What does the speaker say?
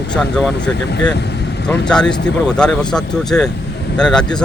નુકસાન જવાનું છે, કેમ કે 3-4 ઇંચથી પણ વધારે વરસાદ થયો છે, ત્યારે રાજ્ય.